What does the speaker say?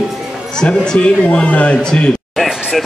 17-192.